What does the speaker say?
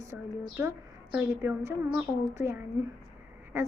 Söylüyordu. Öyle bir olmayacağım ama oldu yani. En